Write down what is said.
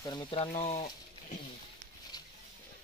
तर मित्रांनो.